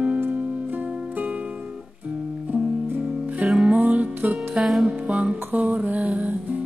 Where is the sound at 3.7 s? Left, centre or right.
Right.